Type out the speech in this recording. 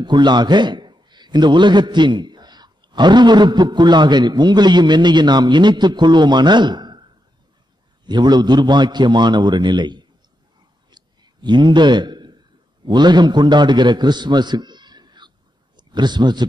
குள்ளாக, இந்த உலகத்தின் அருவருப்புக்குள்ளாக உங்களையும் என்னையும் நாம் இணைத்துக் கொள்வோமானால் எவ்வளவு துர்பாக்கியமான ஒரு நிலை. இந்த உலகம் கொண்டாடுகிற கிறிஸ்துமஸ்.